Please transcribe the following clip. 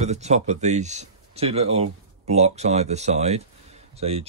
Over the top of these two little blocks either side. So you